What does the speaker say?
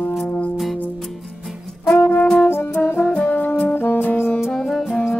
(no speech)